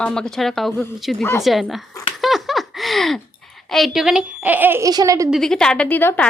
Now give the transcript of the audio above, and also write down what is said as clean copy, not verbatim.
আমাকে ছাড়া কাউকে কিছু দিতে চায় না। একটুখানি এসে না, একটু দিদিকে টাটা দিয়ে দাও।